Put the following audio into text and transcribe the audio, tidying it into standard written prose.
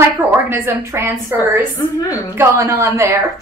Microorganism transfers going on there.